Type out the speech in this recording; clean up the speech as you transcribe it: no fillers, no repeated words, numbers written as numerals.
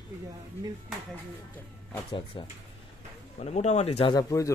Milk tea খাইছে। আচ্ছা আচ্ছা, মানে মোটামুটি যা যা প্রয়োজন।